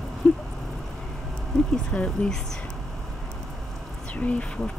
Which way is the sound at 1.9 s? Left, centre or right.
Centre.